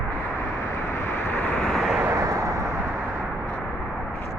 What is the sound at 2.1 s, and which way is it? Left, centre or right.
Vehicle, right.